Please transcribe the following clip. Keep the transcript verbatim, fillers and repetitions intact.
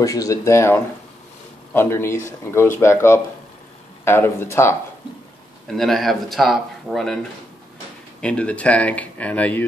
Pushes it down underneath and goes back up out of the top. And then I have the top running into the tank, and I use